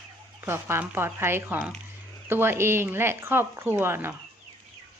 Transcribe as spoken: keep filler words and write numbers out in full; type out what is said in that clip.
เพื่อความปลอดภัยของตัวเองและครอบครัวเนาะ